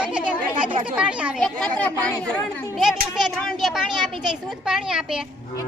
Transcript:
ત્રીજે દિવસે પાણી આવે, 2 દિવસે 3 દિવસે પાણી આપી જાય, શુદ્ધ પાણી આપે.